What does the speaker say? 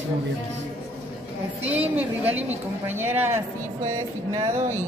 Pues sí, mi rival y mi compañera así fue designado y